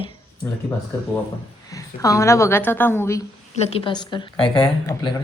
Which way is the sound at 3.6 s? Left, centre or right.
Centre.